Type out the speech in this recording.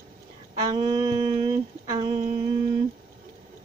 Ang